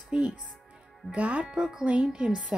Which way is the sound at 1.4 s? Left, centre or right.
Centre.